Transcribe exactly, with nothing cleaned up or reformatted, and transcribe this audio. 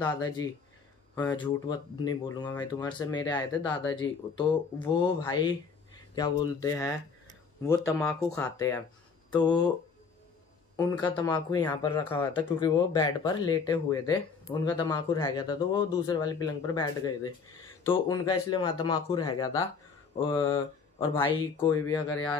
दादाजी, झूठ मत नहीं बोलूँगा भाई तुम्हारे से, मेरे आए थे दादाजी, तो वो भाई क्या बोलते हैं, वो तम्बाकू खाते हैं, तो उनका तम्बाकू यहाँ पर रखा हुआ था क्योंकि वो बेड पर लेटे हुए थे, उनका तम्बाकू रह गया था, तो वो दूसरे वाले पलंग पर बैठ गए थे, तो उनका इसलिए वहाँ तम्बाकू रह गया था। और, और भाई कोई भी अगर यार।